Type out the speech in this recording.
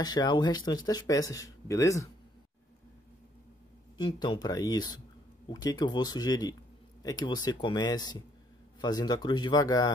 Encaixar o restante das peças, beleza? Então, para isso, o que que eu vou sugerir? É que você comece fazendo a cruz devagar.